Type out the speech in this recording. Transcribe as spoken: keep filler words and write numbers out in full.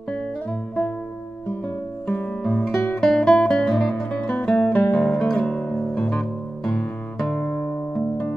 (no speech)